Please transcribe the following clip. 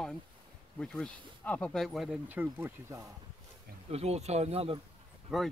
Which was up about where them two bushes are. There was also another very